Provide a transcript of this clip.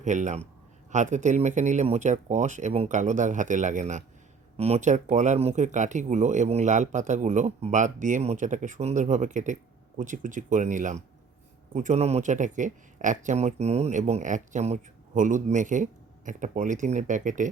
ফেললাম। হাতে তেল মেখে নিলে মোচার কষ এবং কালো দাগ হাতে লাগে না। মোচার কলার মুখের কাঠিগুলো এবং লাল পাতাগুলো বাদ দিয়ে মোচাটাকে সুন্দরভাবে কেটে কুচি কুচি করে নিলাম। কুচনো মোচাটাকে 1 চামচ নুন এবং 1 চামচ হলুদ মেখে একটা পলিথিনের প্যাকেটে।